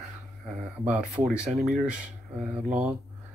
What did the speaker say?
About 40 centimeters long.